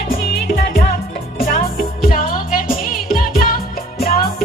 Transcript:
যাও যাও যাও।